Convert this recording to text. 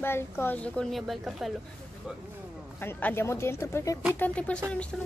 Bel coso col mio bel cappello. Andiamo dentro perché qui tante persone mi stanno.